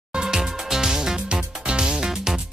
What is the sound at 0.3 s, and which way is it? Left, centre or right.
Music, centre.